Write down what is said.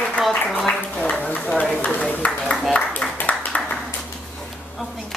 Applause for Elaine Phil. I'm sorry for making that bad joke. Oh, thank